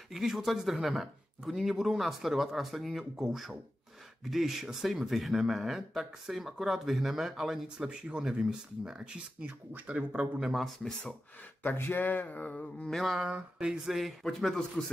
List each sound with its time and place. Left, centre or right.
0.1 s speech: centre
9.5 s speech: right
10.4 s speech: centre
11.7 s speech: left
12.9 s speech: centre
13.3 s speech: right
13.8 s speech: centre